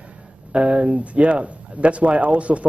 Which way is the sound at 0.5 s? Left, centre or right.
Right.